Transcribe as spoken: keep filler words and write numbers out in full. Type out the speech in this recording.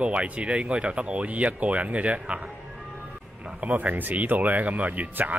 個位置咧，應該就得我依一個人嘅啫嚇。嗱，咁啊，平時呢度咧，咁啊月賺。